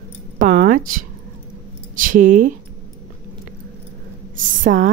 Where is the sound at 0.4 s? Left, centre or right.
Right.